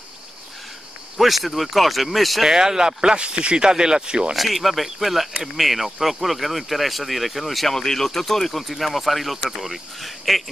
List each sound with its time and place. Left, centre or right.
1.1 s speech: centre
2.4 s speech: centre
4.4 s speech: centre